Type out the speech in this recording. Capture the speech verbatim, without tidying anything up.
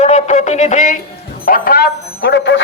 কোনো প্রতিনিধি অর্থাৎ কোনো।